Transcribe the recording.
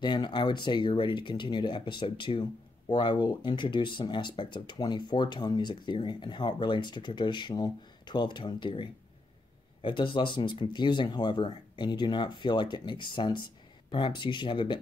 Then I would say you're ready to continue to episode 2, where I will introduce some aspects of 24-tone music theory and how it relates to traditional 12-tone theory. If this lesson was confusing, however, and you do not feel like it makes sense, perhaps you should have a bit